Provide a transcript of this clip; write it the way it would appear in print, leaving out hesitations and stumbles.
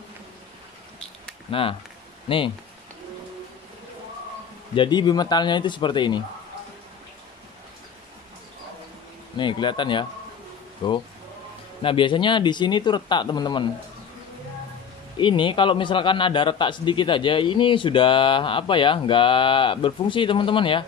Nah, nih. Jadi bimetalnya itu seperti ini. Nih, kelihatan ya. Tuh. Nah, biasanya di sini tuh retak, teman-teman. Ini kalau misalkan ada retak sedikit aja, ini sudah apa ya, nggak berfungsi, teman-teman ya.